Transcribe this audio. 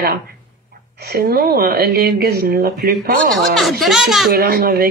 Sinon, les irgazen, la plupart, surtout tura avec.